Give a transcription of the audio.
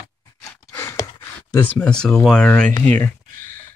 This mess of a wire right here.